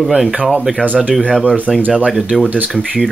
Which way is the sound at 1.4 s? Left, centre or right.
Left.